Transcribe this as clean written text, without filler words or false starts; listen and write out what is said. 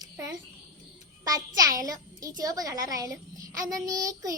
Friends, പച്ച ആയാലും ഈ ചുവപ്പ് കളറായാലും എന്നേക്കും.